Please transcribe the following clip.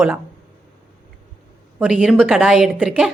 போகலாம். ஒரு இரும்பு கடாய் எடுத்திருக்கேன்.